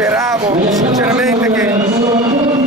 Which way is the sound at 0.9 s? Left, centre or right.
Centre.